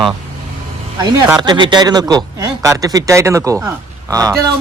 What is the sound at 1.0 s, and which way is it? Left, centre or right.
Speech, centre.